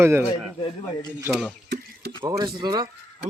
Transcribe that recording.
হয়ে যাবে। চলো। কখন এসেছো তোমরা?